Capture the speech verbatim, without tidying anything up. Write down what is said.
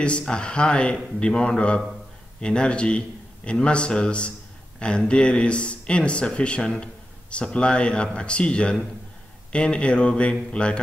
Is a high demand of energy in muscles and there is insufficient supply of oxygen. Anaerobic.